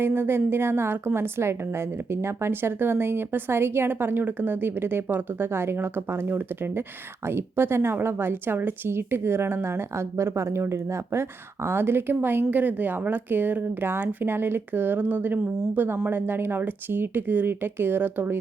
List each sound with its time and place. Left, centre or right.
0.0 s a woman's voice: right